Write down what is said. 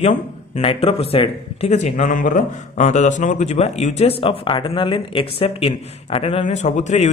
ନାଇଟ୍ରୋପ୍ରୁସାଇଡ୍। ଠିକ୍ ଅଛି, 9 ନମ୍ବରର। ତ 10 ନମ୍ବରକୁ ଯିବା। Uses of adrenaline except in. Adrenaline ସବୁଥିରେ।